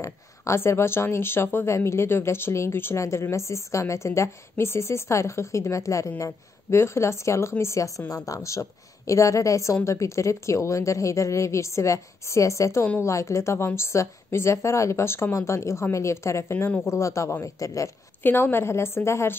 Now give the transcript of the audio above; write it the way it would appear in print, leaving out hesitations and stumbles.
Azərbaycanın inkişafı və milli dövlətçiliyin gücləndirilməsi istiqamətində misilsiz tarixi xidmətlərindən, böyük xilaskarlıq missiyasından danışıb. İdarə rəisi onu da bildirib ki, Ulu Öndər Heydər Əliyev irsi və siyasəti onun layiqli davamçısı Müzəffər Ali Baş Komandan İlham Əliyev tərəfindən uğurla davam etdirilir. Final mərhələsində hər